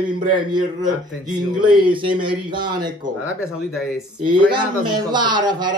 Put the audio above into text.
In Premier, inglese, americane e cose. L'Arabia Saudita è 'E Cammellare.